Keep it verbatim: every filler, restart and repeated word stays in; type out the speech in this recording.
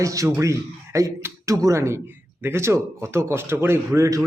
এই চুবড়ি, এই টুকুরানি, দেখেছো কত কষ্ট করে ঘুরে টুরে।